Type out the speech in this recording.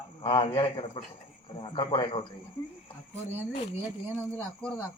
ಹಾಂ, ಏನಕ್ಕೆ ಬಿಡ್ರಿ, ಅಕ್ಕಲ್ ಕೊಡ ಹೋಗ್ರಿ. ಅಕ್ಕೋರ್ ಏನ್ರಿ ರೇಟ್ ಏನಂದ್ರೆ ಅಕ್ಕೋರ್ದ.